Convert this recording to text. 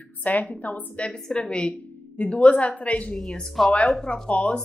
Certo? Então, você deve escrever de 2 a 3 linhas qual é o propósito.